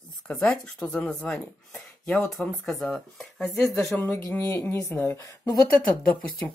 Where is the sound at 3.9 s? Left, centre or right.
Left.